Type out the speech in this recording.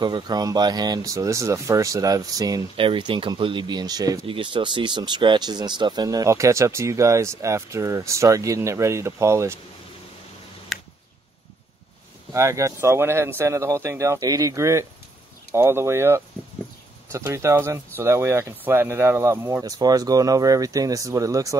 Overchrome by hand. So this is the first that I've seen everything completely being shaved. You can still see some scratches and stuff in there. I'll catch up to you guys after start getting it ready to polish. Alright guys, so I went ahead and sanded the whole thing down. 80 grit all the way up to 3000, so that way I can flatten it out a lot more. As far as going over everything, this is what it looks like.